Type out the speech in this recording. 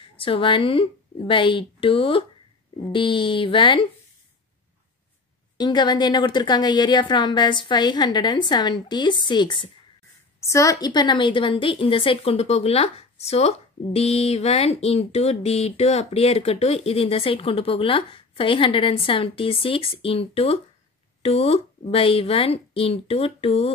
So 1 by 2 D1. இங்கே வந்து என்ன கொடுத்துருக்காங்க? Area of rhombus 576. So இப்போ நம்ம இது வந்து இந்த சைட் கொண்டு போகலாம். So D1 into D2 அப்படியே இருக்கட்டும். இது இந்த சைட் கொண்டு போகலாம். 576 into 2 by 1 into 2.